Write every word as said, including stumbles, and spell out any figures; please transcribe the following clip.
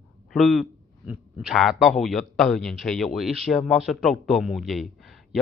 Lư trả tao hồ yếu tờ nhận chế yếu ít xe mau sẽ trâu tua mù gì.